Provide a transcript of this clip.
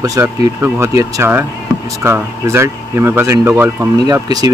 कीट पे बहुत ही अच्छा है इसका रिजल्ट। ये मेरे पास इंडोगोल्फ कंपनी की, आप किसी भी।